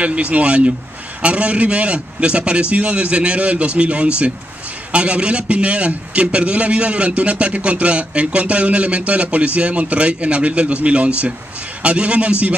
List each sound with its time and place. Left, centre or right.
0.0 s a man's voice: right